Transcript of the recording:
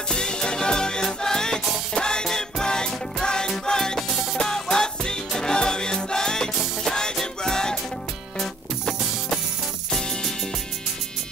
Seen the glorious light shining bright, bright, bright. I've seen the glorious light shining bright.